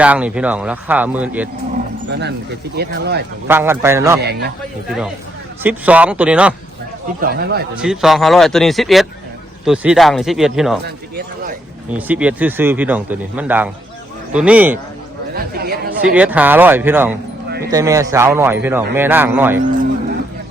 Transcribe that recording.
ด่างนี่พี่น้องราคา11,000 ตอนนั้นก็11,500 ฟังกันไปนะเนาะ แดงนะ นี่พี่น้อง12ตัวนี้เนาะ 12,500 ตัวนี้ 12,500ตัวนี้11ตัวสีด่างนี่11พี่น้อง นั่น11,500 นี่11ซื่อๆพี่น้องตัวนี้มันดัง ตัวนี้ นั่น11 11,500พี่น้องมีแต่แม่สาวหน่อยพี่น้องแม่นางหน่อย